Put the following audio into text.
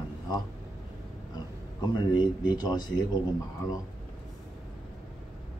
嗬，啊，咁你再寫嗰個碼咯。